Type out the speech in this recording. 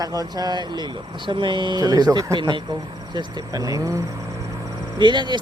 Ako sa Lilo. Sa may Sa Lilo. Stephen ko. Sa Stephen. Di nag.